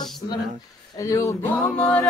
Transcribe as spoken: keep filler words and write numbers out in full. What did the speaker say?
Smrt. Ljubomora.